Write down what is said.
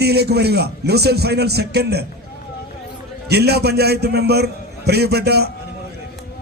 വേദിയിലേക്ക് വരിക. Loser final second ജില്ലാ പഞ്ചായത്ത് മെമ്പർ പ്രിയപ്പെട്ട.